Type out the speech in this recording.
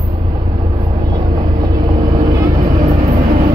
(no speech)